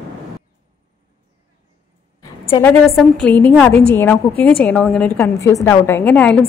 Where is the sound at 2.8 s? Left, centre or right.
Centre.